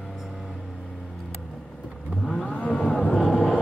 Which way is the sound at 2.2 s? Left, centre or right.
Centre.